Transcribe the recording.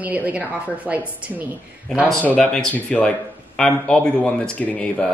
Immediately going to offer flights to me. And also that makes me feel like I'll be the one that's getting Ava.